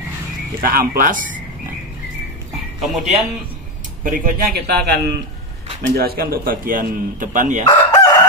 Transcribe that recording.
Kita amplas. Nah, kemudian berikutnya kita akan menjelaskan untuk bagian depan ya.